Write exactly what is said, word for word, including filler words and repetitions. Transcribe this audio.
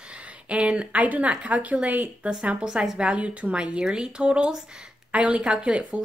And I do not calculate the sample size value to my yearly totals. I only calculate full